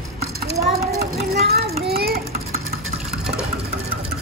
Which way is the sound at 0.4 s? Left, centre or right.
Right.